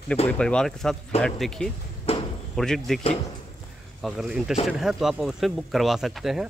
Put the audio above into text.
अपने पूरे परिवार के साथ फ्लैट देखिए, प्रोजेक्ट देखिए, अगर इंटरेस्टेड है तो आप उसमें बुक करवा सकते हैं।